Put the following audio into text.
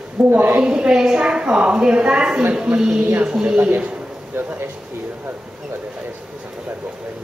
บวก integration ของ delta Cp dt Delta HT เท่ากับ delta H ที่สั่งเข้าไปบวกด้วย